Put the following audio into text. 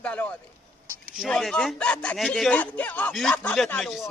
Şu an Ne dedi? Ne Türkiye dedi? Büyük Millet Meclisi.